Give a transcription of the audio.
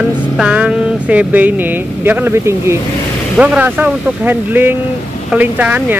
Stang CB ini dia kan lebih tinggi. Gue ngerasa untuk handling kelincahannya.